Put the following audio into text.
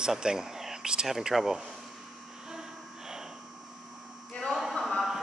Something. I'm just having trouble. It'll come up.